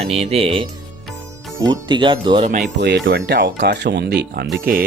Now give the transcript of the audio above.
అనేది పూర్తిగా దూరం అయిపోయేటువంటి అవకాశం ఉంది. అందుకే.